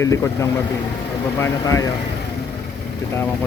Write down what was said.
Likod ng Mabini. Pababa na tayo. Bitawan ko.